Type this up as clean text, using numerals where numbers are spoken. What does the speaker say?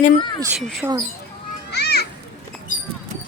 Benim işim şu an.